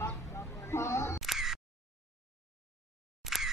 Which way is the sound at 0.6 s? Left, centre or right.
Left.